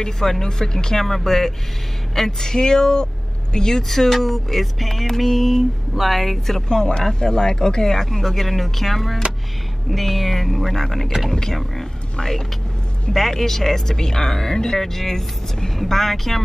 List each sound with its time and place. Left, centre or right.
0.0 s speech: centre
1.0 s speech: centre
3.8 s speech: centre
6.7 s speech: left; by 16.3 s centre